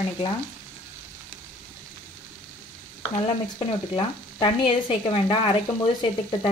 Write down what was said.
பண்ணிக்கலாம். நல்லா மிக்ஸ் பண்ணி விட்டுக்கலாம். தண்ணி எதுவும் சேர்க்க வேண்டாம். அரைக்கும் போது சேர்த்துக்கிட்ட.